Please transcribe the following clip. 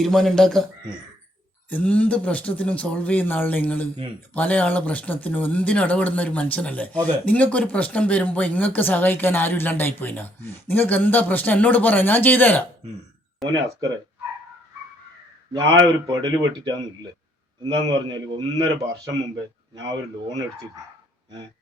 തീരുമാനം ഉണ്ടാക്കുക. എന്ത് പ്രശ്നത്തിനും സോൾവ് ചെയ്യുന്ന ആളല്ലേ നിങ്ങൾ. പല ആളെ പ്രശ്നത്തിനും എന്തിനും ഇടപെടുന്ന ഒരു മനുഷ്യനല്ലേ? അതെ. നിങ്ങൾക്കൊരു പ്രശ്നം വരുമ്പോൾ നിങ്ങൾക്ക് സഹായിക്കാൻ ആരും ഇല്ലാണ്ടായി പോയിനാ. നിങ്ങൾക്ക് എന്താ പ്രശ്നം എന്നോട് പറ, ഞാൻ ചെയ്തുതരാം. മോനെ അസ്കറെ, ഞാൻ ഒരു പെടല് പെട്ടിട്ടാന്നില്ലേ. എന്താന്ന് പറഞ്ഞാൽ 1.5 വർഷം മുമ്പേ ഞാൻ ഒരു ലോൺ എടുത്തിരുന്നു.